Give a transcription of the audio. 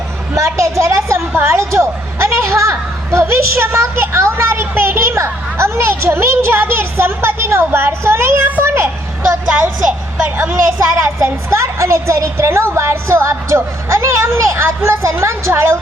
માટે જરા સંભાળજો. અને હા, ભવિષ્યમાં કે આવનારી પેઢીમાં અમને જમીન, જાગીર, સંપત્તિનો વારસો નહીં આપો ને તો ચાલશે, પણ અમને સારા સંસ્કાર અને ચરિત્રનો વારસો આપજો અને અમને આત્મસન્માન જાળવ.